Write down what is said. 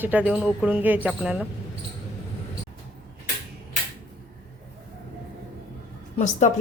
शिटा देऊन उकळून घ्यायचे आपल्याला. मस्त.